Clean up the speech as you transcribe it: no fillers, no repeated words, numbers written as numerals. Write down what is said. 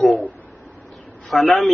Falam.